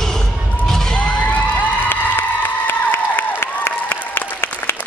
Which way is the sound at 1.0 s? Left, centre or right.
Left.